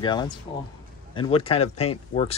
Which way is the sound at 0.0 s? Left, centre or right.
Centre.